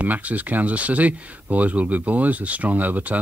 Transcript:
Max's Kansas City, Boys Will Be Boys, with strong overtone.